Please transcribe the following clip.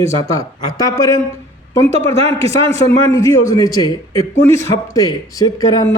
जातात. आतापर्यंत पंतप्रधान किसान सन्मान निधी योजनेचे 19 हप्ते शेतकऱ्यांना.